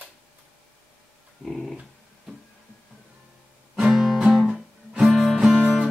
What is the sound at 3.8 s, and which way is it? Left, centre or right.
Guitar, centre.